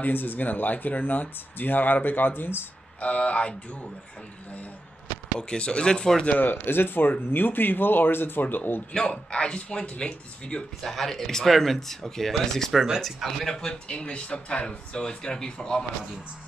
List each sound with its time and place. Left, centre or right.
0.0 s speech: left
3.0 s speech: left
5.4 s speech: left
6.4 s speech: left
8.4 s speech: left
8.9 s speech: left
10.8 s speech: centre
13.7 s speech: left